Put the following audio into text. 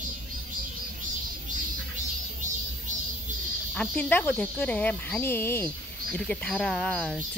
안 핀다고 댓글에 많이 이렇게 달아.